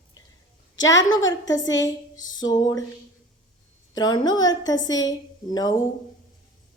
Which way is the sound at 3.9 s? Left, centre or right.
Centre.